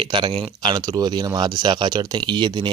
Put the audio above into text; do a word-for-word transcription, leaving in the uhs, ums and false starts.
තරගෙන් අනතුරුව තියෙන මාධ්‍ය සාකච්ඡාවට. ඉතින් ඊයේ දිනේ.